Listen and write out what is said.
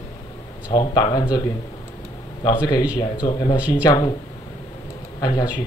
从档案这边，老师可以一起来做，有没有新项目？按下去。